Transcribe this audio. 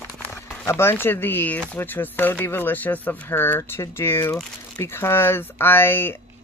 A bunch of these, which was so Divalicious of her to do, because I